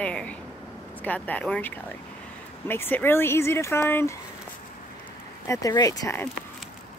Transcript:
There. It's got that orange color. Makes it really easy to find at the right time.